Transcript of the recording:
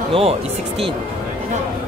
No, it's 16.